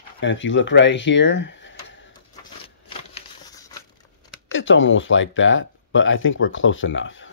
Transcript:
And if you look right here, it's almost like that, but I think we're close enough.